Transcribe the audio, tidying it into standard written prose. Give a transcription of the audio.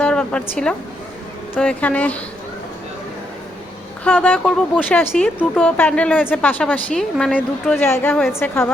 দাওয়ার ব্যাপার ছিল। তো এখানে খাওয়া দাওয়া করবো, বসে আসি। দুটো প্যান্ডেল হয়েছে পাশাপাশি, মানে দুটো জায়গা হয়েছে খাবার।